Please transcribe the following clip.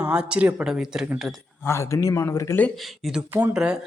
ஆச்சரியப்பட வைத்திருக்கின்றது. ஆக கண்ணியமானவர்களே, இது போன்ற